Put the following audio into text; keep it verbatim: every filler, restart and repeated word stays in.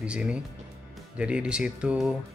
Di sini. Jadi di situ.